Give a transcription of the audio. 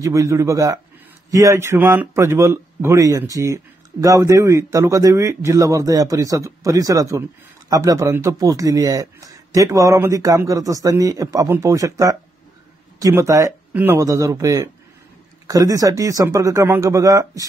बैलजोडी बघा, ही आहे श्रीमान प्रज्वल घोडे यांची, गाव देवी, तालुका देवी, जिल्हा वर्धा या परिसरातून आपल्यापर्यंत पोहोचलेली आहे. थेट वावरामध्ये काम करत असताना आपण पाहू शकता. किंमत आहे 90,000 रुपये. खरेदीसाठी संपर्क क्रमांक बघा.